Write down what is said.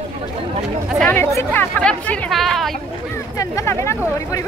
लाबायनांगौ ओरै बोरै।